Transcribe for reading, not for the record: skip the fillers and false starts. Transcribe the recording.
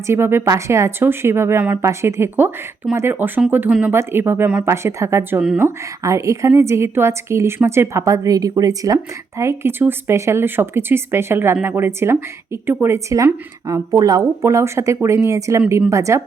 যেভাবে পাশে আছো সেভাবে আমার পাশে থেকো। তোমাদের অসংখ্য ধন্যবাদ এভাবে আমার পাশে থাকার জন্য। আর এখানে যেহেতু আজকে ইলিশ মাছের ভাপা রেডি করেছিলাম, তাই কিছু স্পেশাল, সব কিছুই স্পেশাল রান্না করেছিলাম। একটু করেছিলাম পোলাও, পোলাওর সাথে করে নিয়েছিলাম ডিম ভাজা।